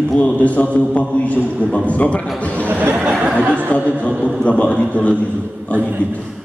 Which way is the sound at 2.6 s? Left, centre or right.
Right.